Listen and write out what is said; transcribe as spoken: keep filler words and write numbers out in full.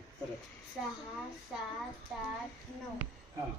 परत. सहा, सात, आठ, नऊ. हां.